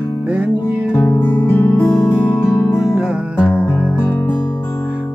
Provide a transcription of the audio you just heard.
Then you and I.